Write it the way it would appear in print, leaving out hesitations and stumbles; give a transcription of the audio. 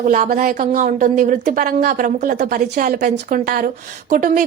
లాభదాయకంగా ఉంటుంది. వృత్తిపరంగా ప్రముఖులతో పరిచయాలు పెంచుకుంటారు. కుటుంబీకులు.